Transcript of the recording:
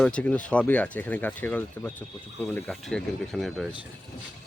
রয়েছে কিন্তু সবই আছে এখানে। গাঠিয়া দেখতে পাচ্ছ, প্রচুর পরিমাণে গাঠিয়া কিন্তু এখানে রয়েছে।